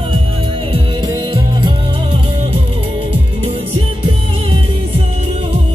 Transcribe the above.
दे रहा हूँ, मुझे तेरी।